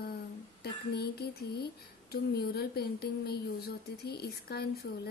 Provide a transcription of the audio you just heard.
Technique ही थी जो mural painting में यूज होती थी। इसका इन्फ्लुएंस।